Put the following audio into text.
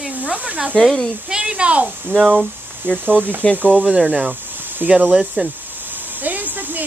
Room or nothing. Katie. Katie, no. No, you're told you can't go over there now. You got to listen. They didn't stick me.